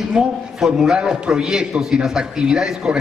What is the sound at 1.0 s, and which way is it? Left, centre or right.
A man's voice, centre.